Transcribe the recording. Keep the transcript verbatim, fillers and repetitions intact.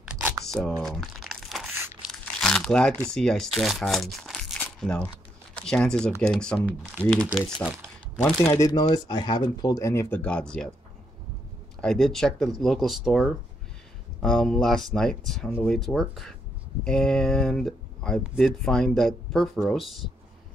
So I'm glad to see I still have, you know, chances of getting some really great stuff. One thing I did notice, I haven't pulled any of the gods yet. I did check the local store um, last night on the way to work, and I did find that Purphoros.